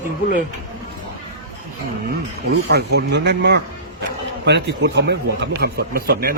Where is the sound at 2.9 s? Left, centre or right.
Right.